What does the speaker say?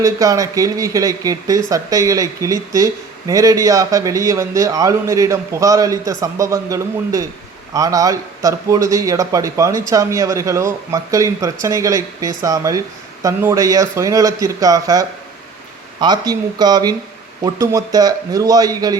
மக்களுக்கான கேள்விகளை கேட்டு சட்டைகளை கிழித்து நேரடியாக வெளியே வந்து ஆளுநரிடம் புகார் அளித்த சம்பவங்களும் உண்டு. ஆனால் தற்பொழுது எடப்பாடி பழனிசாமி அவர்களோ மக்களின் பிரச்சனைகளை பேசாமல் தன்னுடைய சுயநலத்திற்காக அதிமுகவின் ஒட்டுமொத்த நிர்வாகிகளின்.